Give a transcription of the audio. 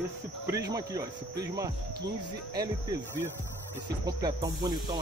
Esse prisma aqui, ó, esse prisma 15 LTZ, esse completão bonitão.